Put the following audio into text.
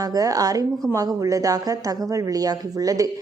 அறிமுகமாக உள்ளதாக தகவல் வெளியாகியுள்ளது.